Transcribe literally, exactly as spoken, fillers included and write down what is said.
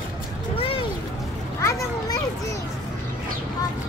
وين؟ هذا أبو مهدي.